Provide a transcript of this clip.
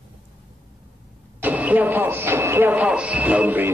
No pulse. No pulse. No breathing.